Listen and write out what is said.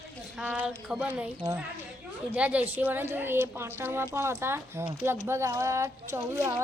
હા, ખબર નહીં. સીધા જયસિંહ બને હતું, એ પાટણમાં પણ હતા. લગભગ આવા 14 આવા.